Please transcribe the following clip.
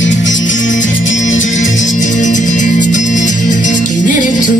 ¿Quién eres tú?